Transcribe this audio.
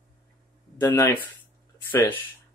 The knife fish.